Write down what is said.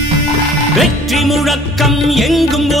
வெற்றி முழக்கம் எங்கும்.